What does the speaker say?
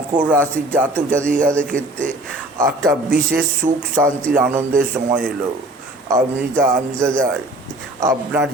মকর রাশির জাতক জাতিকাদের ক্ষেত্রে একটা বিশেষ সুখ শান্তির আনন্দের সময় এলো। আপনি আপনার।